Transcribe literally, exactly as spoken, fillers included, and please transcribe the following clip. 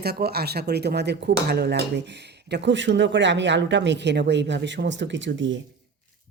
থাকো, আশা করি তোমাদের খুব ভালো লাগবে। এটা খুব সুন্দর করে আমি আলুটা মেখে নেবো এইভাবে সমস্ত কিছু দিয়ে।